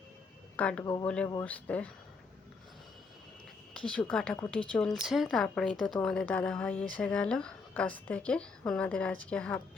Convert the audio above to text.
কাটবো বলে বসতে। কিছু কাটাকুটি চলছে। তারপরেই তো তোমাদের দাদাভাই এসে গেল কাছ থেকে। ওনাদের আজকে হাফ।